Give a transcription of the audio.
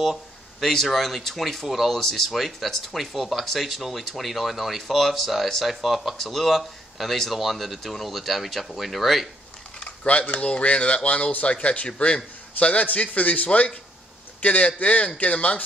These are only $24 this week. That's 24 bucks each, normally $29.95, so save $5 a lure. And these are the one that are doing all the damage up at Wendouree. Great little all-rounder, that one. Also catch your bream. So that's it for this week. Get out there and get amongst.